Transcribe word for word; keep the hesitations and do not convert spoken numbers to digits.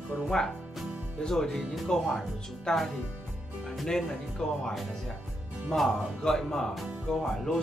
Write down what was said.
Có đúng không ạ? Thế rồi thì những câu hỏi của chúng ta thì nên là những câu hỏi là gì ạ? Mở, gợi mở, câu hỏi logic.